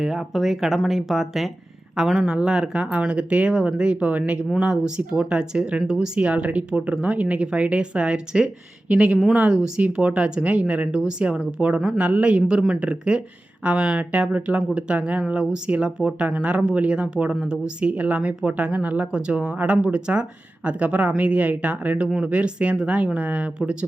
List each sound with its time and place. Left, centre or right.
0.0 s speech: centre
2.3 s speech: centre